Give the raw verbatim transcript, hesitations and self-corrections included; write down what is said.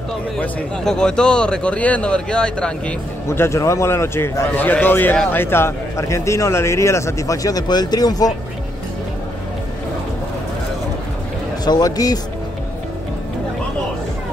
Un poco de todo, recorriendo, ver qué hay, tranqui. Muchachos, nos vemos la noche. Que siga todo bien. Ahí está. Argentino, la alegría, la satisfacción después del triunfo. Souq Waqif.